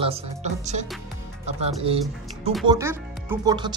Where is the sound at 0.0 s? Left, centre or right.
Right.